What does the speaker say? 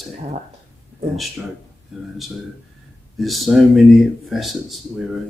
Heart and stroke. You know, so there's so many facets where.